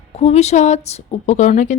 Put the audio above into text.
খুবই সহজ, উপকরণও কিন্তু।